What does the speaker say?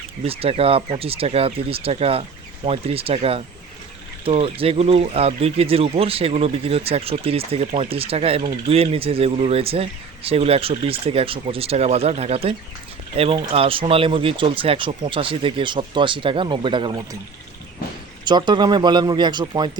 20 টাকা, 25 টাকা, 30 টাকা, 35 টাকা। তো যেগুলো 2 কেজির উপর সেগুলো বিক্রি হচ্ছে 130 থেকে 35 টাকা এবং দুইয়ের নিচে যেগুলো রয়েছে সেগুলো 120 থেকে 125 টাকা বাজার ঢাকাতে। এবং সোনালী মুরগি চলছে 185 থেকে 87 টাকা, 90 টাকার মধ্যে। চট্টগ্রামে ব্রয়লার মুরগি 135।